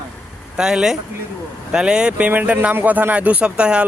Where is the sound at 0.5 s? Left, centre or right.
Centre.